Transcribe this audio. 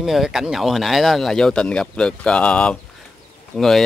Cái cảnh nhậu hồi nãy đó là vô tình gặp được người.